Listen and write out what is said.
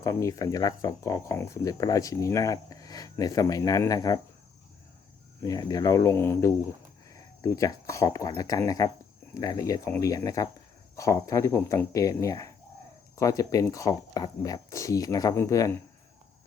ก็มีสัญลักษณ์สกของสมเด็จพระราชินีนาถ ในสมัยนั้นนะครับ เนี่ยเดี๋ยวเราลงดูจากขอบก่อนแล้วกันนะครับรายละเอียดของเหรียญนะครับ ขอบเท่าที่ผมสังเกตเนี่ย ก็จะเป็นขอบตัดแบบฉีกนะครับเพื่อนๆ